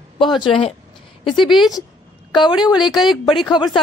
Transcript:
पहुंच रहे हैं। इसी बीच कांवड़ियों को लेकर एक बड़ी खबर।